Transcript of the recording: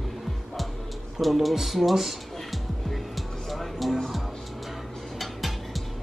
Put a little sauce.